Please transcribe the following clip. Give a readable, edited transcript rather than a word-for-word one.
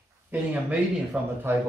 Getting a median from a table.